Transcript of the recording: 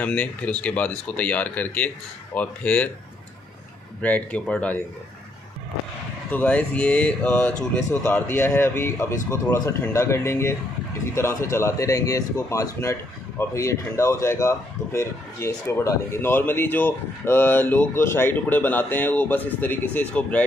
हमने। फिर उसके बाद इसको तैयार करके और फिर ब्रेड के ऊपर डालेंगे। तो गाइस ये चूल्हे से उतार दिया है अभी। अब इसको थोड़ा सा ठंडा कर लेंगे, इसी तरह से चलाते रहेंगे इसको 5 मिनट और फिर ये ठंडा हो जाएगा तो फिर ये इसके ऊपर डालेंगे। नॉर्मली जो लोग शाही टुकड़े बनाते हैं वो बस इस तरीके से इसको ब्रेड।